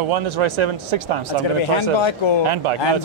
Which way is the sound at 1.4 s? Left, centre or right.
Left.